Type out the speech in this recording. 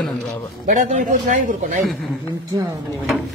বেটা, তুমি কোচ নাই করো নাই।